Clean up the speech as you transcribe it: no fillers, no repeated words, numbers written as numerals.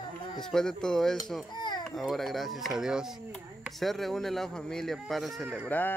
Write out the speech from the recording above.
Después de todo eso, ahora gracias a Dios, se reúne la familia para celebrar.